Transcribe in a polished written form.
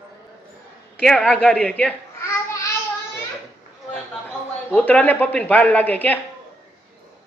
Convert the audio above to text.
કે આ ગાડીએ કે ઉતરો ને પપ્પીને ભાર લાગે કે.